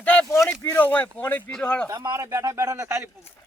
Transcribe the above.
તે પોણી પીરો હોય, પોણી પીરો હળો. તમારે બેઠા બેઠા ને ખાલી.